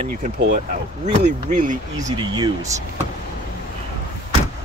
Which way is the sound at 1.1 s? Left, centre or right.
Right.